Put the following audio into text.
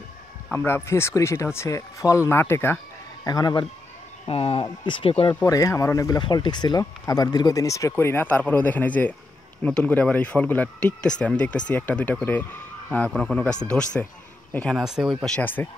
আমরা ফেস করি সেটা হচ্ছে ফল না টেকা। এখন আবার স্প্রে করার পরে আমার অনেকগুলো ফল টিকছিল, আবার দীর্ঘদিন স্প্রে করি না, তারপরেও দেখেন এই যে নতুন করে আবার এই ফলগুলা টিকতেছে। আমি দেখতেছি একটা দুইটা করে কোনো কোনো গাছে ধরছে, এখানে আছে, ওই পাশে আছে।